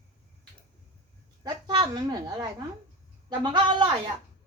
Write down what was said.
รสชาติมันเหมือนอะไรนะแต่มันก็อร่อยอ่ะ